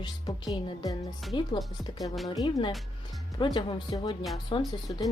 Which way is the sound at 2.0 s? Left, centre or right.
Centre.